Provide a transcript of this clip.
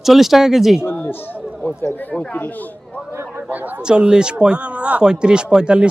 40 টাকা কেজি। 40, 35, 40, 35, 45।